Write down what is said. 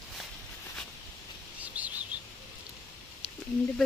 Wind.